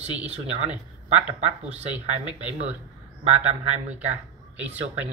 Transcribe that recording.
Isu nhỏ này, Pat Pat Fuji 2m70 320k, ISO khoen.